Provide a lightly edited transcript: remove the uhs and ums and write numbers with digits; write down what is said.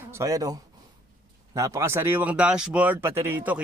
So ayan oh. Napakasariwang dashboard, pati rito.